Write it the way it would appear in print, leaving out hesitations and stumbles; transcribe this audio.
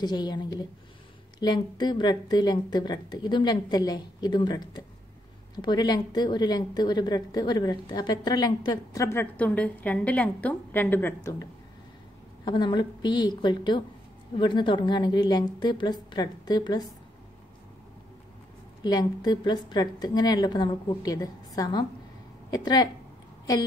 ചെയ്യുകയാണെങ്കിൽ length, breadth, length, breadth. ഇതും length അല്ലേ, ഇതും ബ്രെഡ്ത്ത്. അപ്പോൾ ഒരു ലെങ്ത്ത്, ഒരു ലെങ്ത്ത്, ഒരു ബ്രെഡ്ത്ത്, ഒരു ബ്രെഡ്ത്ത്. അപ്പോൾ എത്ര ലെങ്ത്തും എത്ര ബ്രെഡ്ത്തും ഉണ്ട്? രണ്ട് ലെങ്ത്തും രണ്ട് ബ്രെഡ്ത്തും ഉണ്ട്. അപ്പോൾ നമ്മൾ P equal to ഇവിടുന്ന് തുടങ്ങുകയാണെങ്കിൽ length plus breadth plus length plus breadth, ഇങ്ങനെയാണല്ലോ ഇപ്പോൾ നമ്മൾ കൂട്ടിയത്. സമം എത്ര? എൽ.